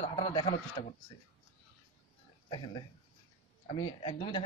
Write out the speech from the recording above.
হাঁটাটা দেখানোর চেষ্টা করতেছি। দেখেন দেখেন, আমি একদমই।